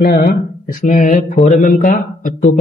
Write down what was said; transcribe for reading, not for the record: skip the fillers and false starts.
ना इसमें है 4 mm का और 2.